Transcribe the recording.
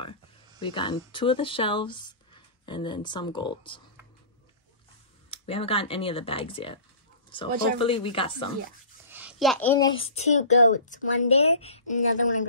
We've gotten two of the shelves and then some golds. We haven't gotten any of the bags yet. So hopefully we got some. Yeah, and there's two goats. One there and another one.